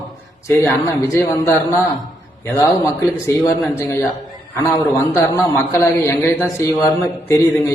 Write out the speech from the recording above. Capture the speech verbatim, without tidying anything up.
சரி, அண்ணன் விஜய் வந்தாருன்னா ஏதாவது மக்களுக்கு செய்வார்னு நினச்சேங்க ஐயா. ஆனால் அவர் வந்தாருன்னா மக்களாக எங்களை தான் செய்வார்னு தெரியுதுங்க.